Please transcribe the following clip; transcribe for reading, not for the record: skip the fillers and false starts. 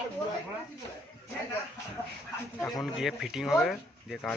এখন গিয়ে ফিটিং হবে, দিয়ে কাজ।